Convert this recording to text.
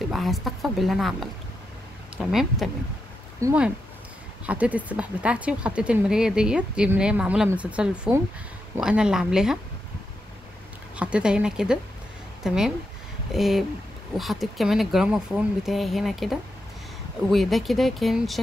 يبقى هستكفى باللي أنا عملته. تمام تمام. المهم حطيت السبح بتاعتي وحطيت المراية ديت، دي مراية معمولة من صلصال الفوم وأنا اللي عاملاها، حطيتها هنا كده. تمام. وحطيت كمان الجراموفون بتاعي هنا كده، وده كده كان شكل.